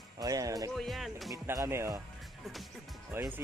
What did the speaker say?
Oh, yan. Oo, yan. Nag-meet na kami, oh. Oh, yun si